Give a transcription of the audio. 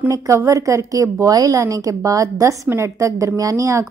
आपने कवर करके बॉयल आने के बाद 10 मिनट तक दरमियानी आग।